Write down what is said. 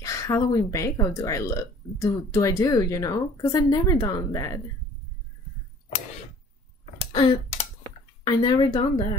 Halloween makeup do I do, you know? Because I've never done that. I never done that.